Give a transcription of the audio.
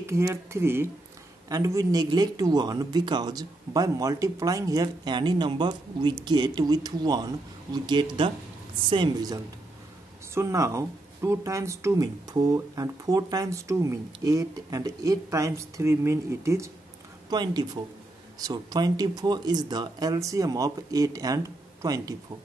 Here 3 and we neglect 1 because by multiplying here any number we get with 1, we get the same result. So now 2 times 2 mean 4 and 4 times 2 mean 8 and 8 times 3 mean it is 24. So 24 is the LCM of 8 and 24.